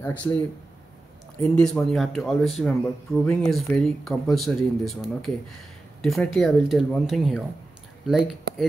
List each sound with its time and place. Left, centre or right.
0.0 s speech: centre
1.4 s speech: centre